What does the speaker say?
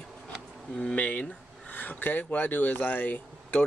Main. Okay, what I do is I go